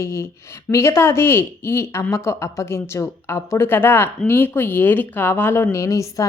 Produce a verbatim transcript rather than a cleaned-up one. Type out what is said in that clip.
మిగతాది ఈ అమ్మకు అప్పగించు. అప్పుడు కదా నీకు ఏది కావాలో నేను ఇస్తాను.